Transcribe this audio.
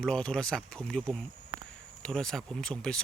รอโทรศัพท์ผมอยู่ผม โทรศัพท์ผมส่งไป